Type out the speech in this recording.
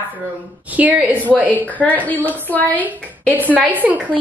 Bathroom. Here is what it currently looks like. It's nice and clean.